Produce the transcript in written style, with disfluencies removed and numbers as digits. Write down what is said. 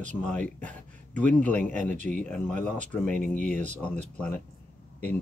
My dwindling energy and my last remaining years on this planet.